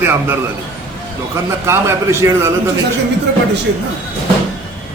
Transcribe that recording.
ते आमदार झाले. लोकांना काम ॲप्रिशिएट झालं तर तुमच्यासारखे मित्र पाठीशी आहेत ना.